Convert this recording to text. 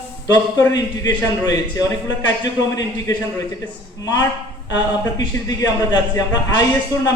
দপ্তরের ইন্টিগ্রেশন রয়েছে, অনেকগুলো কার্যক্রমের ইন্টিগ্রেশন রয়েছে। একটা স্মার্ট আমরা কৃষির দিকে আমরা যাচ্ছি। আমরা আইএসওর নামে।